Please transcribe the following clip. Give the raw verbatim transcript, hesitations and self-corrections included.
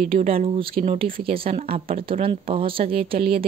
Video डालूँ उसकी notification आप पर तुरंत पहुंच सके। चलिए।